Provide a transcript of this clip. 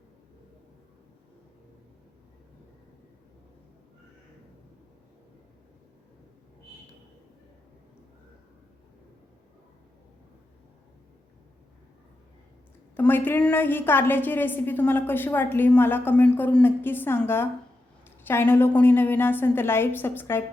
तर मैत्रिणींनो, ही कारल्याची रेसिपी तुम्हाला कशी वाटली मला कमेंट करून नक्कीच सांगा. चॅनलवर कोणी नवीन असेल तर लाईक, सबस्क्राईब.